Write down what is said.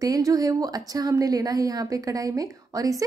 तेल जो है वो अच्छा हमने लेना है यहाँ पे कढ़ाई में और इसे